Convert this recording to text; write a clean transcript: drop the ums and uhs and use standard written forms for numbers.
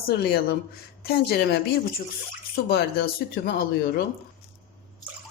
Hazırlayalım. Tencereme 1,5 su bardağı sütümü alıyorum.